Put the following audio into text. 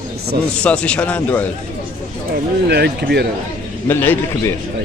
النصاصي شحال عنده هذا؟ من العيد الكبير. من العيد الكبير.